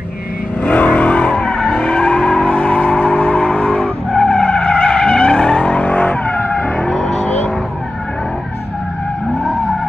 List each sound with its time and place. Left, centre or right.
0.7 s vehicle: left
6.9 s vehicle: centre
7.2 s vehicle: left